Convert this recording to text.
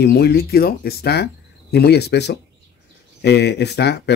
Ni muy líquido está, ni muy espeso. Está.